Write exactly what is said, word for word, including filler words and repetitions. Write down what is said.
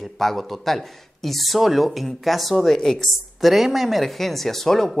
El pago total. Y solo en caso de extrema emergencia, solo